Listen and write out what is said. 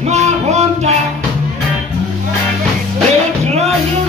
My hometown, they love you.